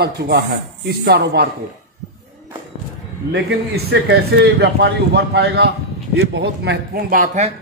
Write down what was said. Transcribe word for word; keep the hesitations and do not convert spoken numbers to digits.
लग चुका है इस कारोबार को, लेकिन इससे कैसे व्यापारी उभर पाएगा, ये बहुत महत्वपूर्ण बात है।